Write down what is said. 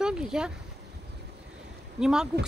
Итоге я не могу к